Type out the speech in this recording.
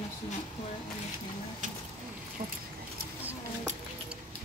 Not pour it on the camera.